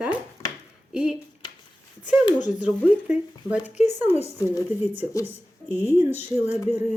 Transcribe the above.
Так? І це можуть зробити батьки самостійно. Дивіться, ось інший лабіринт.